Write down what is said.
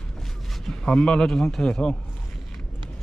반말 해준 상태에서.